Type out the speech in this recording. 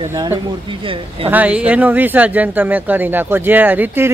નાની મૂર્તિ છે. હા, એનું વિસર્જન તમે કરી નાખો. જે રીતિ.